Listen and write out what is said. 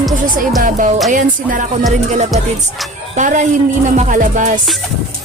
Ko siya sa ibabaw. Ayan, sinara ko na rin, kalapatids, para hindi na makalabas.